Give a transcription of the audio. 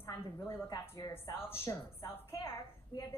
Time to really look after yourself. Sure. Self-care. We have